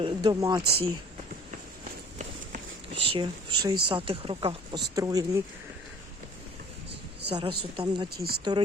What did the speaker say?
Дома ці ще в 60-х роках построєні. Зараз отам на тій стороні.